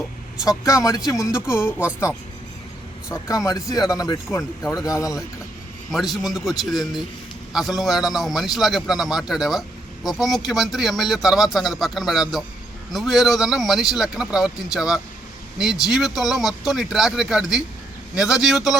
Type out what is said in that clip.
చొక్కా మడిచి ముందుకు వస్తాం. చొక్కా మడిచి ఎడన్నా పెట్టుకోండి, ఎవడ కాదనలే. ఇక్కడ మడిచి ముందుకు వచ్చేది ఏంది? అసలు నువ్వు ఏడన్నా మనిషిలాగా ఎప్పుడన్నా మాట్లాడావా? ఉప ముఖ్యమంత్రి, ఎమ్మెల్యే తర్వాత సంగతి పక్కన పెడేద్దాం. నువ్వు ఏ రోజన్నా మనిషి లెక్కన ప్రవర్తించావా? నీ జీవితంలో మొత్తం నీ ట్రాక్ రికార్డుది నిజ జీవితంలో.